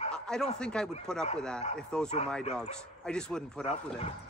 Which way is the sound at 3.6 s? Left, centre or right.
Left.